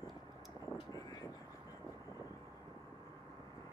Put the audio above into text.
Never met anything that got.